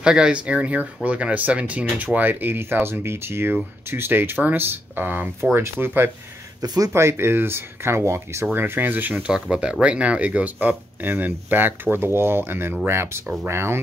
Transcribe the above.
Hi guys, Aaron here. We're looking at a 17-inch wide, 80,000 BTU, two-stage furnace, 4-inch flue pipe. The flue pipe is kind of wonky, so we're going to transition and talk about that. Right now it goes up and then back toward the wall and then wraps around.